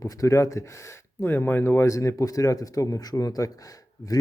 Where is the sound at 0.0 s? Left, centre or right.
Left.